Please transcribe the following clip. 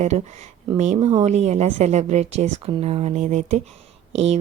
మేము హోలీ ఎలా సెలబ్రేట్ చేసుకున్నాం అనేది అయితే ఈ.